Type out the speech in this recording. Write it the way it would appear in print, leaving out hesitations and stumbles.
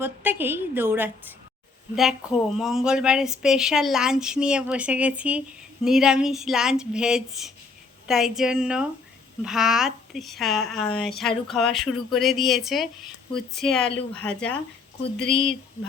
প্রত্যেকেই দৌড়াচ্ছে। দেখো, মঙ্গলবারে স্পেশাল লাঞ্চ নিয়ে বসে গেছি, নিরামিষ লাঞ্চ, ভেজ। তাই জন্য ভাত সারু খাওয়া শুরু করে দিয়েছে, উচ্ছে আলু ভাজা, কুদরি।